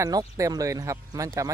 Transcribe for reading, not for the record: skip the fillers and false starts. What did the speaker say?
นกเต็มเลยนะครับ มันจะมา